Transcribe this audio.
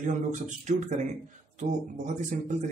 हम लोग सब्सटीट्यूट करेंगे तो बहुत ही सिंपल।